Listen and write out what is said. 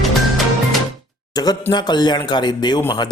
જગતના કલ્યાણકારી દેવ મહાદેવ.